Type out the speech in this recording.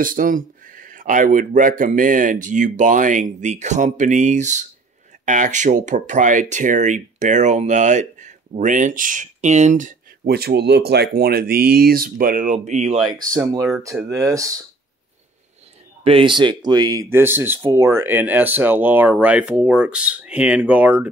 System, I would recommend you buying the company's actual proprietary barrel nut wrench end, which will look like one of these, but it'll be like similar to this. Basically, this is for an SLR Rifleworks handguard.